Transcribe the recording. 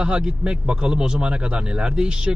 Daha gitmek. Bakalım o zamana kadar neler değişecek.